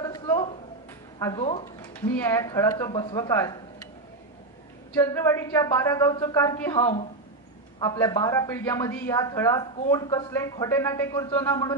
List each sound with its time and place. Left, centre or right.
0.0 s a sound: centre
1.2 s speech: centre
1.8 s a woman's voice: centre
4.9 s a woman's voice: centre